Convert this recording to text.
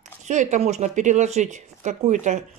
Все это можно переложить в какую-то